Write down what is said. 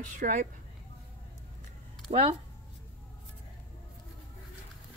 Stripe. Well,